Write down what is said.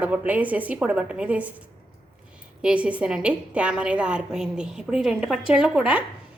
బుట్టలో వేసేసి పొడిబట్ట మీద వేసేసానండి. తేమ అనేది ఆరిపోయింది. ఇప్పుడు ఈ రెండు పచ్చళ్ళు కూడా.